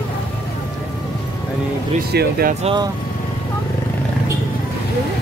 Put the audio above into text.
अनि दृश्य त्यहाँ छ।